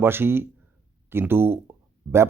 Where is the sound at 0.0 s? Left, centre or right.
Right.